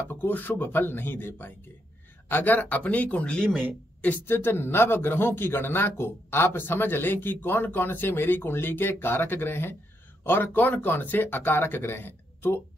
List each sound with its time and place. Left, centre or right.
0.1 s speech: left
4.0 s speech: left